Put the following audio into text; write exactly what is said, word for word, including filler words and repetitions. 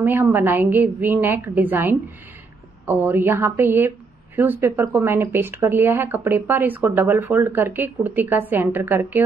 में हम बनाएंगे V neck design. और यहाँ पे ये फ्यूज पेपर को मैंने पेस्ट कर लिया है कपड़े पर। इसको डबल फोल्ड करके कुर्ती का सेंटर करके।